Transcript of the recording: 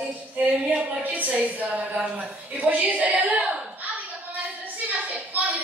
Μία πλακίτσα ήθελα να κάνουμε. Υπογείη Θεριαλέων! Άδικα φωνάζεις, Θρασύμαχε, μόνοι.